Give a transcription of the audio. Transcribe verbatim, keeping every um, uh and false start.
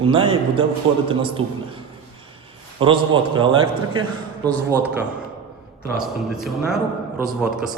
У неї буде входити наступне: розводка електрики, розводка трас кондиціонеру, розводка.